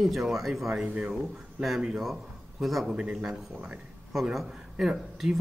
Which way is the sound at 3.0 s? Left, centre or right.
Centre.